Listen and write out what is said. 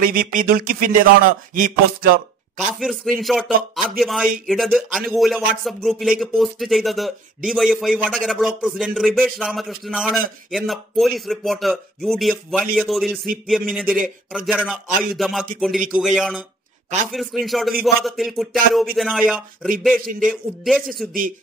VP ദുൽകിഫിന്റേതാണ് ഈ poster. കാഫിർ screenshot ആദ്യമായി ഇടത് അനുകൂല വാട്സ്ആപ്പ് ഗ്രൂപ്പിലേക്ക് പോസ്റ്റ് ചെയ്തത് DYFI Vadakara block president Ribesh രാമകൃഷ്ണനാണ് എന്ന police report UDF വലിയ തോതിൽ CPM-നെതിരെ പ്രചരണ ആയുധമാക്കിക്കൊണ്ടിരിക്കുകയാണ്. കാഫിർ സ്ക്രീൻഷോട്ട് വിവാദത്തിൽ കുറ്റാരോപിതനായ റിബേഷിന്റെ ഉദ്ദേശശുദ്ധി